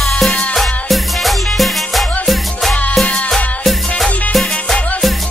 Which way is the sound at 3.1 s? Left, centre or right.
Left.